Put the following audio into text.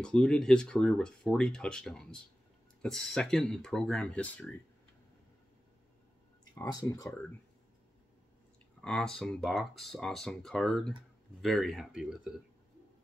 Concluded his career with 40 touchdowns. That's second in program history. Awesome card. Awesome box. Awesome card. Very happy with it.